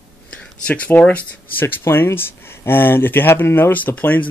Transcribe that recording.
6 forests, 6 plains, and if you happen to notice, the plains